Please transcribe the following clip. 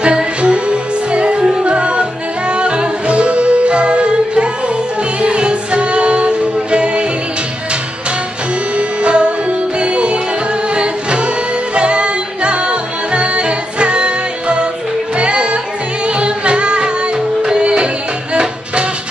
Still hold out, and maybe someday I'll be worth it and all the silence melting my way.